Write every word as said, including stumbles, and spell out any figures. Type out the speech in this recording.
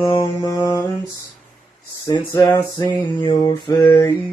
Long months since I seen your face.